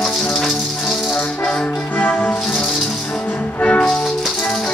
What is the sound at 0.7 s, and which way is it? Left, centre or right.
Music, centre.